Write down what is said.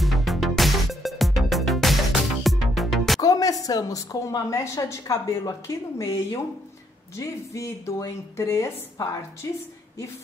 Começamos com uma mecha de cabelo aqui no meio, divido em três partes e